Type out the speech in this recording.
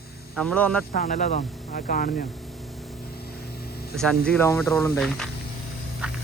നമ്മൾ വന്ന ടണലതാണ് ആ കാണുന്നതാണ്. പക്ഷെ 5 കിലോമീറ്ററോളം ഉണ്ടായി.